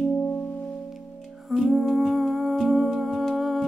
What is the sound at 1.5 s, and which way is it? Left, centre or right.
Humming, centre.